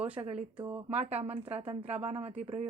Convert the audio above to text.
ದೋಷಗಳಿತ್ತು, ಮಾಟ ಮಂತ್ರ ತಂತ್ರ ಭಾನುಮತಿ ಪ್ರಯೋಗ.